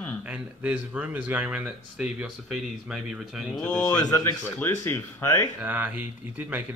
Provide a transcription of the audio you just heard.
And there's rumours going around that Steve Iosifidis may be returning to the Is that an exclusive, hey? He did make an